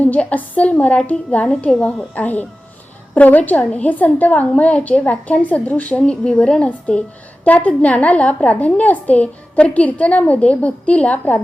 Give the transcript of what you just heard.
म्हणजे अस्सल मराठी गानठेवा आहे. प्रवचन हे संत वाङ्मयाचे व्याख्यान सदृश विवरण असते. त्यात ज्ञानाला प्राधान्य असते, तर कीर्तनामध्ये भक्तीला.